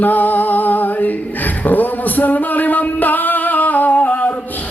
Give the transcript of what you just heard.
নাই। ও মুসলমান ইমানদার।